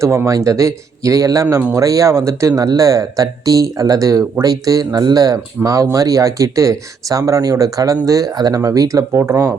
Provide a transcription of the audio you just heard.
வாய்ந்தது. இதையெல்லாம் நம்ம முறையாக வந்துட்டு நல்ல தட்டி அல்லது உடைத்து நல்ல மாவு மாதிரி ஆக்கிட்டு சாம்பிராணியோட கலந்து அதை நம்ம வீட்டில் போடுறோம்.